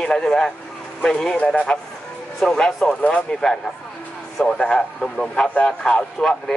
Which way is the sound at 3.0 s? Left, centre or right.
Left.